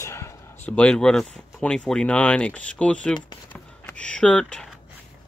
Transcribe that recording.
It's the Blade Runner 2049 exclusive shirt.